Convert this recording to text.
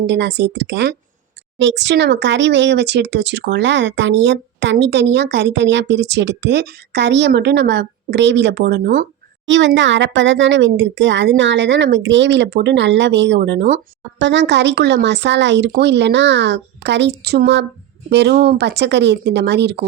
நான் சேர்த்துருக்கேன். நெக்ஸ்ட்டு நம்ம கறி வேக வச்சு எடுத்து வச்சுருக்கோம்ல, அதை தனியாக தண்ணி தனியாக கறி தனியாக பிரித்து எடுத்து கறியை மட்டும் நம்ம கிரேவியில் போடணும். கறி வந்து அரைப்பதம் தானே வெந்திருக்கு, அதனால தான் நம்ம கிரேவியில் போட்டு நல்லா வேக விடணும். அப்போ தான் கறிக்குள்ளே மசாலா இருக்கும். இல்லைன்னா கறி சும்மா வெறும் பச்சை கறி தின்ற மாதிரி இருக்கும்.